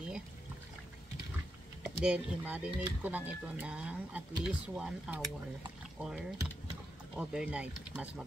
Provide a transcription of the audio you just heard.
Then, i-marinate ko lang ito ng at least 1 hour or overnight. Mas